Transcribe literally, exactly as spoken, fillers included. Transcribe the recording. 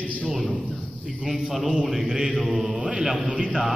Ci sono il Gonfalone, credo, e le autorità.